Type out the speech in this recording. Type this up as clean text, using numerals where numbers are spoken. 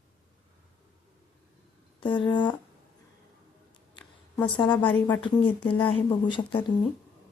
तर मसाला बारीक वाटून घेतलेला आहे, बघू शकता तुम्ही.